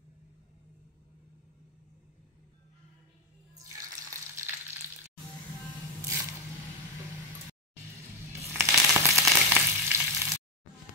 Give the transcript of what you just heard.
(no speech)